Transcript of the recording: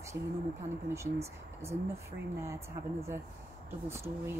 Obviously your normal planning permissions, but there's enough room there to have another double storey.